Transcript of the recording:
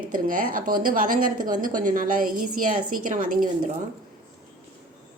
எடுத்துருங்க. அப்போ வந்து வதங்கிறதுக்கு வந்து கொஞ்சம் நல்லா ஈஸியாக சீக்கிரம் வதங்கி வந்துடும்.